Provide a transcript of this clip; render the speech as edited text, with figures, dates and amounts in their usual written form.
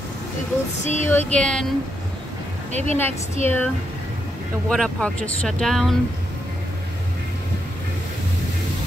We will see you again, maybe next year. The water park just shut down.